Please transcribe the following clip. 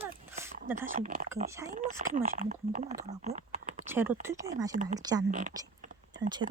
근데 사실 그 샤인머스켓 맛이 너무 궁금하더라고요. 제로 특유의 맛이 날지 안 날지. 전 제로.